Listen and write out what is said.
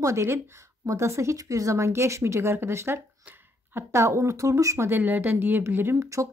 Modelin modası hiçbir zaman geçmeyecek arkadaşlar. Hatta unutulmuş modellerden diyebilirim. Çok